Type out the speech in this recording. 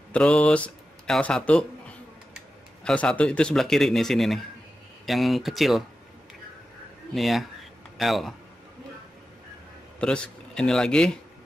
Terus L1 itu sebelah kiri nih, sini nih, yang kecil. Nih ya, L. Terus ini lagi.